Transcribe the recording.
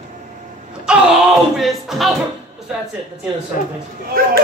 Oh, is our... That's it. That's the end of the song. Thanks.